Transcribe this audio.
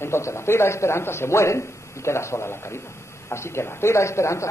Entonces la fe y la esperanza se mueren y queda sola la caridad. Así que la fe y la esperanza.